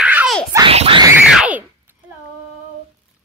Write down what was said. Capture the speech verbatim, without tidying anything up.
Hi! Hello.